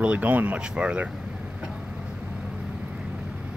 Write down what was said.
Really going much farther.